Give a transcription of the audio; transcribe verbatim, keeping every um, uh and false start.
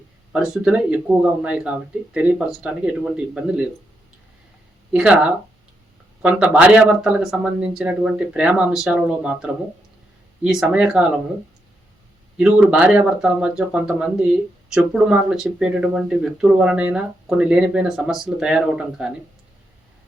పరిస్థితులే ఎక్కువగా ఉన్నాయి కాబట్టి తెలియపరచడానికి ఎటువంటి ఇబ్బంది లేదు. ఇక కొంత భార్యాభర్తలకు సంబంధించినటువంటి ప్రేమ అంశాలలో మాత్రము ఈ సమయకాలము ఇరువురు భార్యాభర్తల మధ్య కొంతమంది చెప్పుడు మాటలు చెప్పేటటువంటి వ్యక్తుల వలనైనా కొన్ని లేనిపోయిన సమస్యలు తయారవటం కానీ,